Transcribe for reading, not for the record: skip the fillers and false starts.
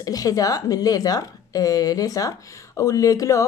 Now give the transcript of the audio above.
الحذاء من leather، وال glove.